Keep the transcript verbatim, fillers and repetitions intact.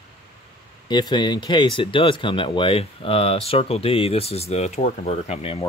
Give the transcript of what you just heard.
If in case it does come that way, uh, Circle D, this is the torque converter company I'm working